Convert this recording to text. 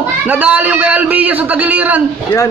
Nadali yung kay Albia sa tagiliran. Yan.